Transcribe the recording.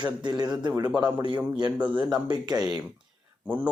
தோஷத்திலிருந்து விடுபட முடியும் என்பது நம்பிக்கை.